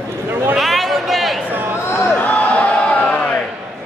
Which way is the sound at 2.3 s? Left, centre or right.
Left.